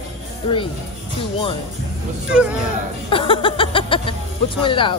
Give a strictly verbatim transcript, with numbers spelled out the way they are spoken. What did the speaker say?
Three, two, one. What's the sauce in your eye? For twenty dollars.